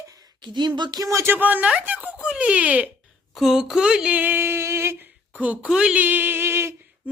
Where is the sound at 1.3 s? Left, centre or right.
Right.